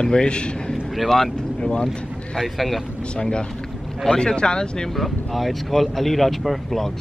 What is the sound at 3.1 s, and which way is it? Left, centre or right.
A man's voice, left.